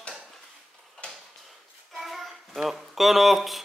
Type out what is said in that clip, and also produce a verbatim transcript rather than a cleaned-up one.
Já, góða nótt.